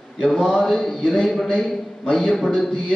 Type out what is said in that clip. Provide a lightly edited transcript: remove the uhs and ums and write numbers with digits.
எவ்வாறு இறைவனை மையப்படுத்திய.